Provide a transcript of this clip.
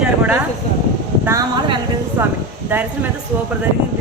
కూడా దామాల వెంకటేశ్వర స్వామి దర్శనం అయితే సూపర్ జరిగింది.